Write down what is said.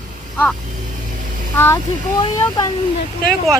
아, 들고 오려고 했는데. 들고 와.